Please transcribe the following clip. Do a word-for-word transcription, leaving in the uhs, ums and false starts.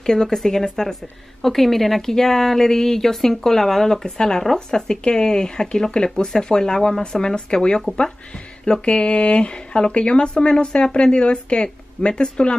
Qué es lo que sigue en esta receta. Ok, miren, aquí ya le di yo cinco lavadas lo que es al arroz, así que aquí lo que le puse fue el agua más o menos que voy a ocupar. Lo que, a lo que yo más o menos he aprendido es que metes tú la